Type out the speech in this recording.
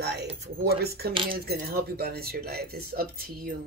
Life. Whoever's coming in is going to help you balance your life. It's up to you.